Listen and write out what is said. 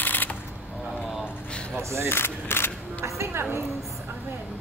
Oh, well played. I think that means I win.